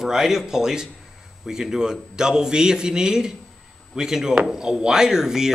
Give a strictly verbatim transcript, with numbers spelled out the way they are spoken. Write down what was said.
Variety of pulleys. We can do a double V if you need. We can do a, a wider V.